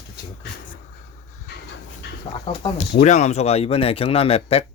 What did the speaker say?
아깝다면 우량암소가 이번에 경남에 100.